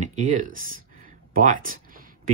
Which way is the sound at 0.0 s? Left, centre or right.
Right.